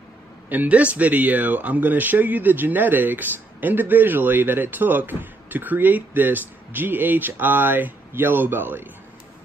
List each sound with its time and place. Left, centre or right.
0.5 s speech: right